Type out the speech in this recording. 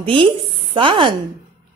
The sun.